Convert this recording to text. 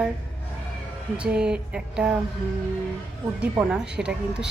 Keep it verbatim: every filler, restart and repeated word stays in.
যে একটা উদ্দীপনা সেটা কিন্তু।